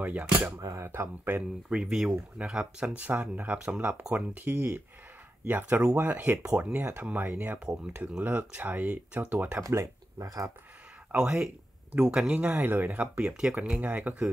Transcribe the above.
อยากจะมาทำเป็นรีวิวนะครับสั้นๆนะครับสำหรับคนที่ อยากจะรู้ว่าเหตุผลเนี่ยทำไมเนี่ยผมถึงเลิกใช้เจ้าตัวแท็บเล็ตนะครับ เอาให้ดูกันง่ายๆเลยนะครับ เปรียบเทียบกันง่ายๆ ก็คือ